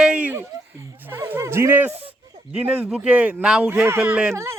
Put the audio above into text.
এই গিনেস বুকে নাম উঠে ফেললেন।